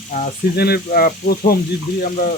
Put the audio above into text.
সিজনের প্রথম জি3 আমরা।